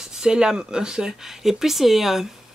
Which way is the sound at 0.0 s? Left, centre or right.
Centre.